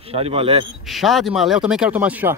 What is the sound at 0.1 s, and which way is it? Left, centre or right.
Speech, centre.